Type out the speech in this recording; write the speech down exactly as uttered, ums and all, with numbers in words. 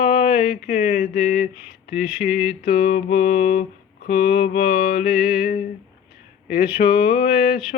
কেঁদে তৃষিত বক্ষ বলে, এসো এসো।